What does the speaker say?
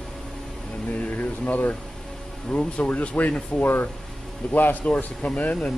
And here's another room. So we're just waiting for the glass doors to come in, and